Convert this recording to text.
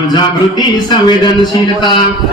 जागृती, संवेदनशीलता.